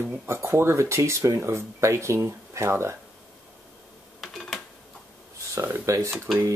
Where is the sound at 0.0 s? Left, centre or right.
Right.